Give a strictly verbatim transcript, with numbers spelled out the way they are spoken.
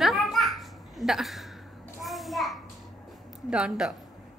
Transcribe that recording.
Donda.